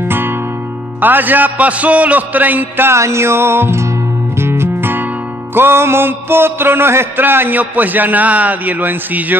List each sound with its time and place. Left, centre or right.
0.1 s music: right
2.9 s music: right